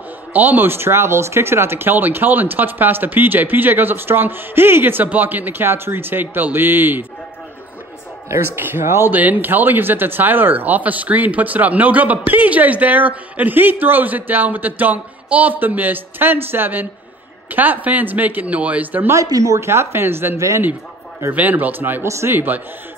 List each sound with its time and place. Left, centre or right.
0.3 s speech: right
8.5 s speech: right
9.1 s speech: right
19.1 s speech: right
20.3 s a man's voice: right
21.3 s speech: right
22.0 s speech: right
22.3 s speech: right